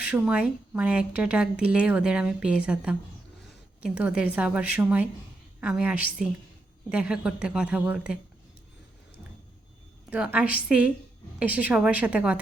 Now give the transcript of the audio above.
সময় মানে একটা ডাক দিলেই ওদের আমি পেয়ে যেতাম, কিন্তু ওদের যাবার সময় আমি আসছি দেখা করতে, কথা বলতে। তো আসছি, এসে সবার সাথে কথা।